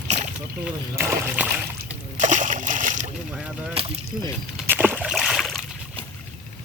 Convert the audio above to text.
কত বড় মায়া দয়া কিচ্ছু নেই।